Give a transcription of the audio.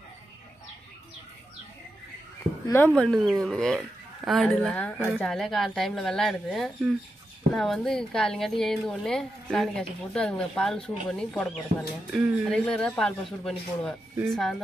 என்ன பண்ணுதுங்க ஆடுலாம்? அது ஜாலியாக காலை டைமில் விளாடுது. நான் வந்து காலைங்காட்டி எழுந்து உடனே சாணி காய்ச்சி போட்டு அதுங்க பால் சூடு பண்ணி போட போகிறேன். சாமியா ரெகுலராக பால் சூடு பண்ணி போடுவேன். சாயந்தரம்.